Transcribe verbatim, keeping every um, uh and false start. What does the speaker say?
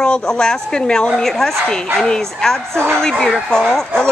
Old Alaskan Malamute Husky, and he's absolutely beautiful. It